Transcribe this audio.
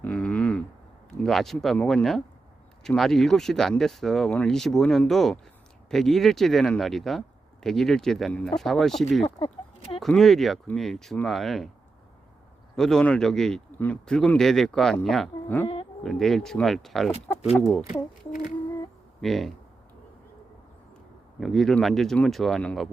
너 아침밥 먹었냐? 지금 아직 7시도 안 됐어. 오늘 25년도 101일째 되는 날이다. 101일째 되는 날. 4월 10일 금요일이야. 금요일 주말. 너도 오늘 저기 불금 돼야 될 거 아니야? 어? 그래, 내일 주말 잘 놀고. 예. 여기를 만져주면 좋아하는가.